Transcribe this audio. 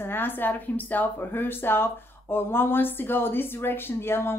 an ass out of himself or herself, or one wants to go this direction, the other one